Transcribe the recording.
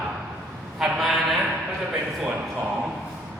ถัดมานะก็จะเป็นส่วนของ